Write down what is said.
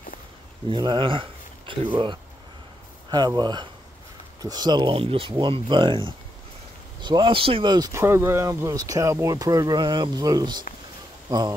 you know, to settle on just one thing. So I see those programs, those cowboy programs, those